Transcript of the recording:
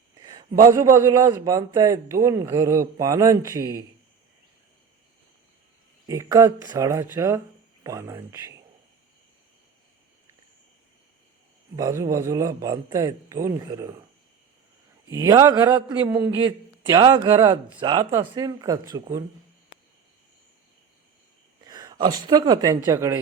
बाजूबाजूलाच बांधतायत दोन घरं पानांची, एकाच झाडाच्या पानांची. बाजूबाजूला बांधतायत दोन घरं. या घरातली मुंगी त्या घरात जात असेल का चुकून? असतं का त्यांच्याकडे?